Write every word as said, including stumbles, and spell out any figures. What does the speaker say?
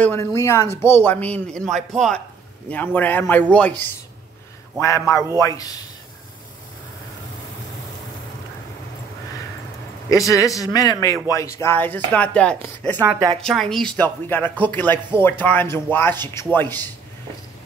In Leon's bowl, I mean in my pot. Yeah, I'm gonna add my rice. I'm gonna add my rice. This is this is Minute Maid rice, guys. It's not that it's not that Chinese stuff. We gotta cook it like four times and wash it twice.